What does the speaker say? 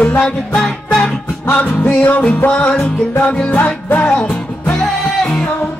Like it like that. I'm the only one who can love you like that. Hey, oh.